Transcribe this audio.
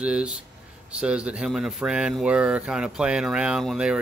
Says that him and a friend were kind of playing around when they were